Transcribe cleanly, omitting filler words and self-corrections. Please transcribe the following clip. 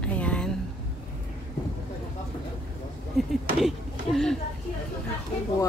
Ayan. Wow.